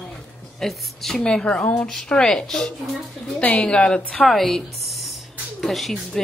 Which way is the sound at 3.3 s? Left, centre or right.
Left.